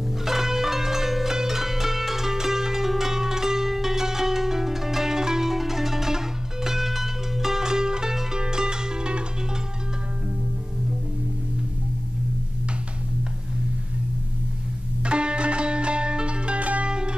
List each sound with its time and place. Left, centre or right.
0.2 s music: centre; by 9.2 s right
15.0 s music: right
16.8 s music: right